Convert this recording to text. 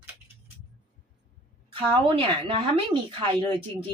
เขาเนี่ยนะคะไม่มีใครเลยจริงๆ